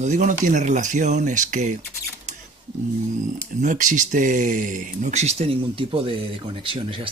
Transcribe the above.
Digo no tiene relación es que no existe ningún tipo de conexión. O sea,